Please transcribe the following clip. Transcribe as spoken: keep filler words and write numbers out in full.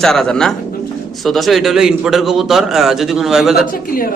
চার হাজার না? সো দর্শক, এটা হলো ইম্পোর্টের কবুতর। আহ, যদি কোনো ভাই বাচ্চা ক্লিয়ার।